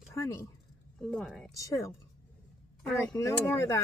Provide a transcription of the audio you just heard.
Honey. What? Chill. All right, no more of that.